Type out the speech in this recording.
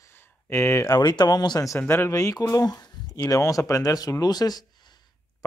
Ahorita vamos a encender el vehículo y le vamos a prender sus luces.